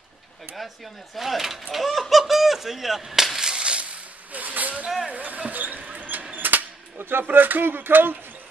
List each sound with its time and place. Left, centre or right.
1.1 s speech: centre
4.3 s speech: right
5.1 s basketball bounce: right
6.3 s speech: right